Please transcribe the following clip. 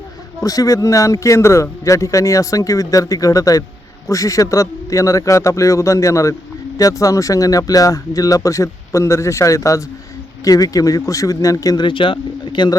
कृषी विज्ञान केंद्र ज्या ठिकाणी असंख्य विद्यार्थी घडत आहेत, कृषी क्षेत्रात येणाऱ्या काळात आपले योगदान देणार आहेत, त्याच अनुषंगाने आपल्या जिल्हा परिषद पंधरच्या शाळेत आज KVK म्हणजे कृषी विज्ञान केंद्राच्या.